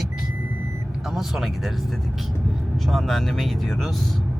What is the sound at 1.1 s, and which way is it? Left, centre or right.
Speech, centre.